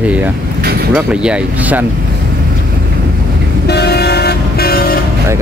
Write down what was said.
Thì rất là dày, xanh. Đây.